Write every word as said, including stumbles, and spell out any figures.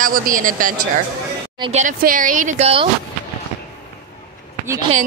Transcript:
That would be an adventure. I get a ferry to go. You can.